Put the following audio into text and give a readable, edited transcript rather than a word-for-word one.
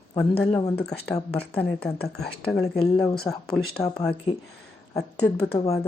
ಒಂದಲ್ಲ ಒಂದು ಕಷ್ಟ ಬರ್ತಾನೆ ಇರುತ್ತೆ. ಅಂಥ ಕಷ್ಟಗಳಿಗೆಲ್ಲವೂ ಸಹ ಫುಲ್ ಸ್ಟಾಪ್ ಹಾಕಿ ಅತ್ಯದ್ಭುತವಾದ.